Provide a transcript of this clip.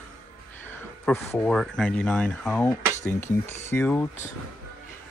For $4.99. How stinking cute.